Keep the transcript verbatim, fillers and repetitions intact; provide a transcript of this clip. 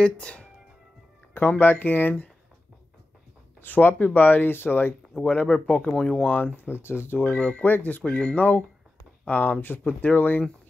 It, come back in, swap your body, select whatever Pokemon you want. Let's just do it real quick, this way you know. Um, just put Deerling.